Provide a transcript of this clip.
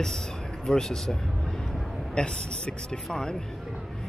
This versus a S65.